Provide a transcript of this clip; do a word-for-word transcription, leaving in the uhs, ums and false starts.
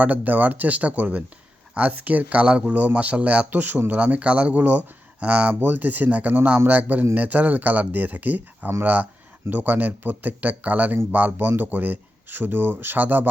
Order দেওয়ার চেষ্টা করবেন। আজকের কালারগুলো মাশাআল্লাহ এত সুন্দর। আমি কালারগুলো বলতেছি না, কেননা আমরা একবারে ন্যাচারাল কালার দিয়ে থাকি। আমরা দোকানের প্রত্যেকটা কালারিং বাল্ব বন্ধ করে শুধু সাদা।